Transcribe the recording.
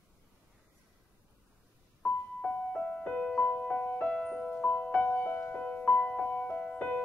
(no speech)